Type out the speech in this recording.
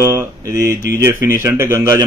ఇది GJ finish అంటే గంగా.